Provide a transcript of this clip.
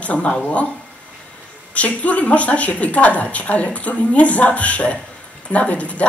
Mało, przy którym można się wygadać, ale który nie zawsze, nawet w